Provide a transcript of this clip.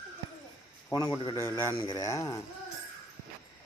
பூனைக்குட்டி கிட்ட விளையாடுங்கிற.